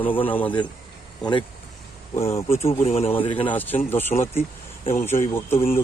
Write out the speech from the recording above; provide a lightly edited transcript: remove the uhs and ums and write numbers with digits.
জনগণ আমাদের অনেক প্রচুর পরিমাণে আমাদের এখানে আসছেন দর্শনার্থী এবং সেই ভক্তবৃন্দ।